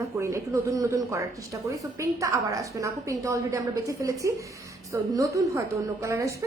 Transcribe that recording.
করি না, একটু নতুন নতুন করার চেষ্টা করি। সো পিঙ্কটা আবার আসবে না আপু, পিঙ্কটা অলরেডি আমরা বেচে ফেলেছি। সো নতুন হয়তো অন্য কালার আসবে।